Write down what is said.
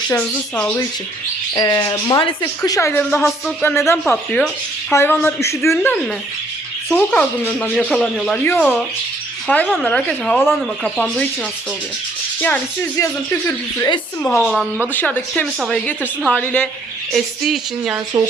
Kuşlarınızın sağlığı için. Maalesef kış aylarında hastalıklar neden patlıyor? Hayvanlar üşüdüğünden mi? Soğuk algınlığından mı yakalanıyorlar? Yo. Hayvanlar arkadaşlar havalandırma kapandığı için hasta oluyor. Yani siz yazın püfür püfür essin bu havalandırma, dışarıdaki temiz havayı getirsin, haliyle estiği için yani soğuk.